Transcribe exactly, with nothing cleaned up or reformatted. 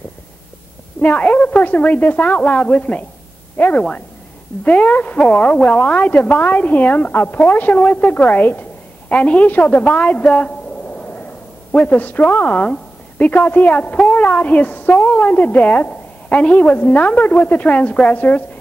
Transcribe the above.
Now, every person read this out loud with me. Everyone. Therefore will I divide him a portion with the great, and he shall divide the with the strong, because he hath poured out his soul unto death, and he was numbered with the transgressors.